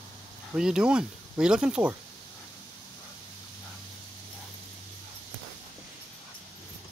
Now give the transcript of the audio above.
What are you doing? What are you looking for?